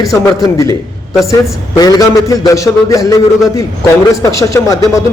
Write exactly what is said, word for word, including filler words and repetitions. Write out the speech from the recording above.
समर्थन दिले. तसेच पहलगाम येथील दहशतवादी हल्ल्याविरोधातील काँग्रेस पक्षाच्या माध्यमातून.